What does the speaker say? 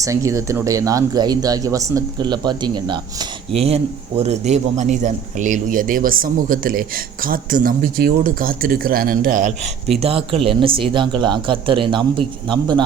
சங்கீதத்தினுடைய 4, 5 ஆகிய வசனங்களில் பார்த்தீங்கன்னா, ஏன் ஒரு தேவ மனிதன் அல்லேலூயா தேவ சமூகத்திலே காத்து நம்பிக்கையோடு காத்திருக்கிறான் என்றால், பிதாக்கள் என்ன செய்தாங்களா? கர்த்தரை நம்பினா.